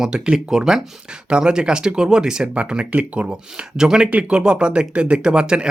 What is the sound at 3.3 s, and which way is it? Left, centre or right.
Speech, centre.